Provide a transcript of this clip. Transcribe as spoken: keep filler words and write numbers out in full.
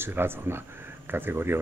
Considerato una categoria.